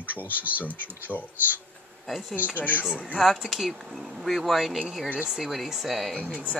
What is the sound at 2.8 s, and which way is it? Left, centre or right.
Speech, centre.